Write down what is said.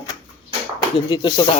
Nandito sa taas.